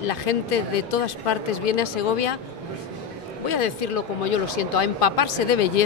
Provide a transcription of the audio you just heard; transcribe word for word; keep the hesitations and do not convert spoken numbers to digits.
La gente de todas partes viene a Segovia, voy a decirlo como yo lo siento, a empaparse de belleza.